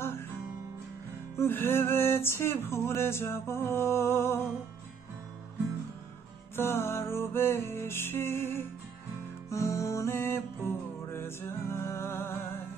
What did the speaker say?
ভেবেছি ভুলে যাব, তারও বেশি মনে পড়ে যায়।